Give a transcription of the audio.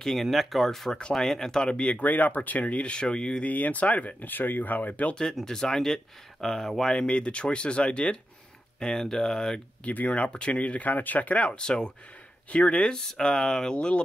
A neck guard for a client and thought it'd be a great opportunity to show you the inside of it and show you how I built it and designed it, why I made the choices I did, and give you an opportunity to kind of check it out. So here it is, a little.